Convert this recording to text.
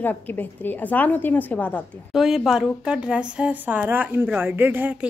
रब की बेहतरी। अजान होती है, मैं उसके बाद आती हूँ। तो ये बारूक का ड्रेस है, सारा एम्ब्रॉयडर्ड है, ठीक।